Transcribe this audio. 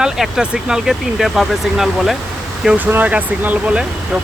একটা সিগন্যালকে তিনটে ভাবে সিগন্যাল বলে, কেউ সোনারগাঁ সিগন্যাল বলে, কেউ।